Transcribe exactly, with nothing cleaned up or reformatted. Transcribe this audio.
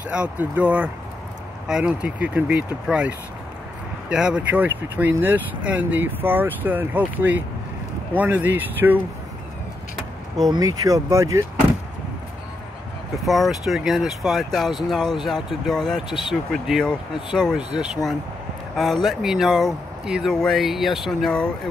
Out the door. I don't think you can beat the price. You have a choice between this and the Forester, and hopefully one of these two will meet your budget. The Forester again is five thousand dollars out the door. That's a super deal, and so is this one. Uh, let me know either way, yes or no.